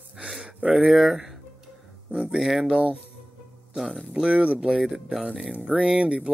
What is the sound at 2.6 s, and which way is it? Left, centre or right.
Speech, right.